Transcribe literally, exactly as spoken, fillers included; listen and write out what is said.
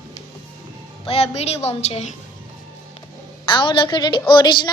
પછી આ બીડી બમ છે. આ હું લખ્યું, ઓરિજિનલ.